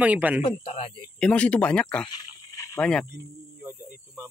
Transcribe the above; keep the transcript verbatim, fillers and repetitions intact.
Bang Ipan. Bentar aja itu. Emang situ banyak, Kang? Banyak. Begini wajah itu.